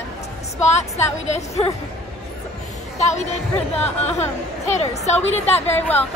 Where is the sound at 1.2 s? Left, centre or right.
Left.